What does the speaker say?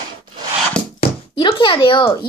이렇게 해야 돼요.